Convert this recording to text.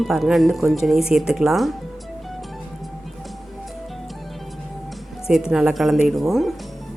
பாருங்கள், இன்னும் கொஞ்சம் நெய் சேர்த்துக்கலாம். சேர்த்து நல்லா கலந்துக்கிடுவோம்.